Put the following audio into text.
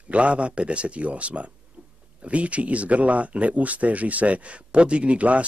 Glava 58. Viči iz grla, ne usteži se, podigni glas.